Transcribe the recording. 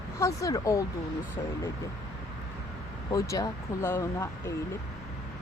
Hazır olduğunu söyledi. Hoca kulağına eğilip.